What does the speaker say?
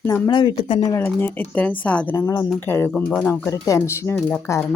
നമ്മളെ വീട്ടിൽ തന്നെ വിളഞ്ഞ ഇത്തരം സാധനങ്ങളൊന്നും കഴുകുമ്പോൾ നമുക്കൊരു ടെൻഷനും ഇല്ല. കാരണം.